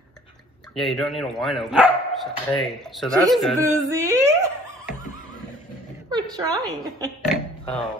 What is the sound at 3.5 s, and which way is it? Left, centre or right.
Speech, centre.